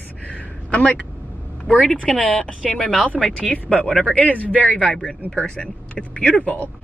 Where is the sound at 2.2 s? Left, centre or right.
Left.